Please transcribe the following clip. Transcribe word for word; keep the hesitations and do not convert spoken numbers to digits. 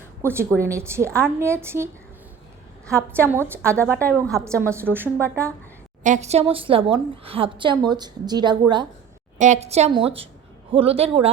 কুচি করে নিচ্ছি। আর নিয়েছি হাফ চামচ আদা বাটা এবং হাফ চামচ রসুন বাটা, এক চামচ লবণ, হাফ চামচ জিরা গুঁড়া, এক চামচ হলুদের গুঁড়া।